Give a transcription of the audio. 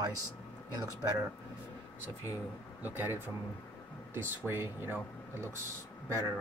It looks better. So if you look at it from this way, you know, it looks better.